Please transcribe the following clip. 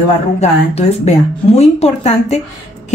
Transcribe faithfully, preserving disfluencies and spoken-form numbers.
Arrugada. Entonces, vea, muy importante.